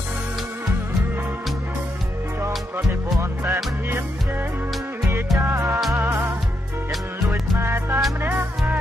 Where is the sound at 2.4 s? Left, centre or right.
Right.